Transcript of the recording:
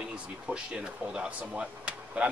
Needs to be pushed in or pulled out somewhat. But I'm